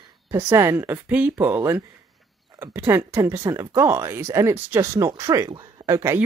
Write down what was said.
of people and 10% of guys, and it's just not true. Okay, you